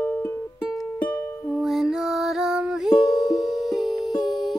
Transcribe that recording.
When autumn leaves.